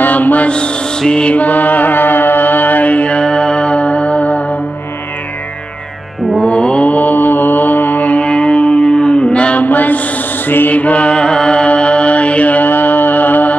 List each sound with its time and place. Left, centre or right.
0.0 s mantra: left
0.5 s mantra: left
1.3 s music: left
6.4 s mantra: left
6.9 s mantra: left
8.2 s music: left
9.6 s mantra: left
10.7 s music: left